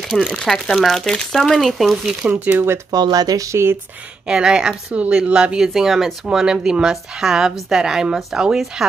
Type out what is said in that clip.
You can check them out. There's so many things you can do with faux leather sheets, and I absolutely love using them. It's one of the must-haves that I must always have.